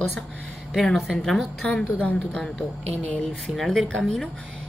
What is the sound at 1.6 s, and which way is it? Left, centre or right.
Speech, centre.